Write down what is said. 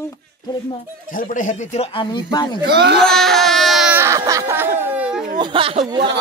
टोयलेटमा झ्यालबाट हेर्ने तेरो आनी पानी।